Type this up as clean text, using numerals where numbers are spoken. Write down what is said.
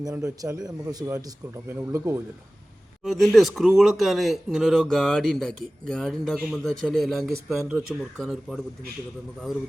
ഇങ്ങനെ വെച്ചാൽ നമുക്ക് സുഖമായിട്ട് സ്ക്രൂ ഇടാം, പിന്നെ ഉള്ളിലേക്ക് പോയില്ലല്ലോ. ഇതിന്റെ സ്ക്രൂകളൊക്കെ ഞാൻ ഇങ്ങനെ ഓരോ ഗാഡി ഉണ്ടാക്കി. ഗാഡി ഉണ്ടാക്കുമ്പോൾ എന്താ വെച്ചാൽ എലാങ്കി സ്പാനർ വെച്ച് മുറുക്കാൻ ഒരുപാട് ബുദ്ധിമുട്ടില്ല. അപ്പോൾ നമുക്ക് ആ ഒരു